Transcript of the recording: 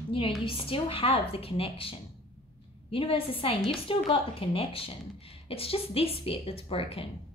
You know, you still have the connection. Universe is saying you've still got the connection. It's just this bit that's broken.